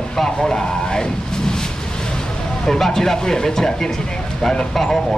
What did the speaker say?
200块来，肉七仔几个欲食紧，来200块。